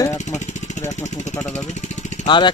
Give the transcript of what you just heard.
এক মাস মতো কাটা যাবে। আর।